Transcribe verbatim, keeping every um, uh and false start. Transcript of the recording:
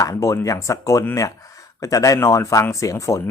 านบนอย่างสกลเนี่ยก็จะได้นอนฟังเสียงฝน